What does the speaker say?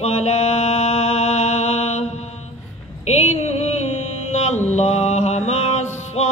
الصلاة إن الله مع.